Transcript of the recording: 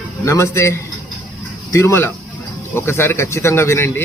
నమస్తే. తిరుమల ఒకసారి ఖచ్చితంగా వినండి.